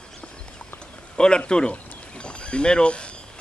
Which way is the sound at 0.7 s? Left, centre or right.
Centre.